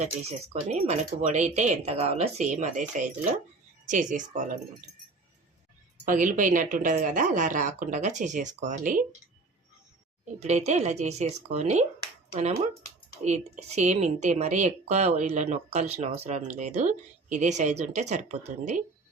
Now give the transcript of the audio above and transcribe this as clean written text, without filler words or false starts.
చేసేసుకొని మనకు వడైతే ఎంత కావాలో సేమ్ అదే సైజులో చేసేసుకోవాలన్నమాట. పగిలిపోయినట్టు ఉంటుంది కదా, అలా రాకుండా చేసేసుకోవాలి. ఇప్పుడైతే ఇలా చేసేసుకొని మనము సేమ్ ఇంతే, మరీ ఎక్కువ ఇలా నొక్కాల్సిన అవసరం లేదు, ఇదే సైజు ఉంటే సరిపోతుంది.